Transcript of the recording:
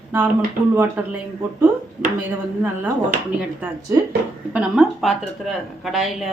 Normal cool வாட்டர்லையும் போட்டு நம்ம இதை வந்து நல்லா வாஷ் பண்ணி எடுத்தாச்சு. இப்போ நம்ம பாத்திரத்தில் கடாயில்.